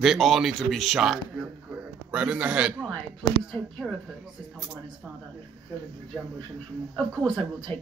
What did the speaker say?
They all need to be shot. Right in the head. Bride, please take care of her, says Parwana's father. Of course I will take